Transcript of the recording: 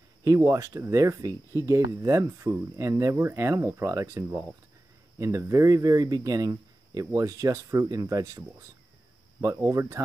He washed their feet. He gave them food, and there were animal products involved. In the very, very beginning, it was just fruit and vegetables. But over